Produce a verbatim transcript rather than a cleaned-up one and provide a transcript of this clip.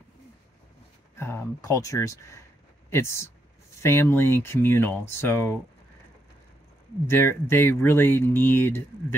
um, cultures, it's family and communal. So they they really need.